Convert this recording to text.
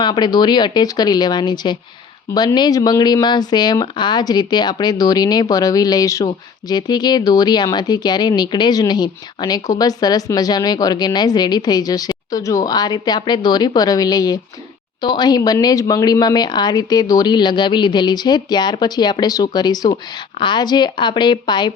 આપણે દોરી અટેચ કરી લેવાની છે. બંને જ બંગડીમાં સેમ આ જ રીતે આપણે દોરીને પરોવી લઈશું, જેથી કે દોરી આમાંથી ક્યારેય નીકળે જ નહીં અને ખૂબ જ સરસ મજાનું એક ઓર્ગેનાઇઝ રેડી થઈ જશે. તો જુઓ, આ રીતે આપણે દોરી પરોવી લઈએ. તો અહીં બંને જ બંગડીમાં મેં આ રીતે દોરી લગાવી લીધેલી છે. ત્યાર પછી આપણે શું કરીશું? આ જે આપણે પાઇપ